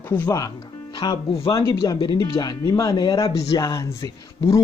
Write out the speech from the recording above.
Kuvanga, ntabwo uvanga ibya mbere n'ibya nyuma. Imana yarabyanze.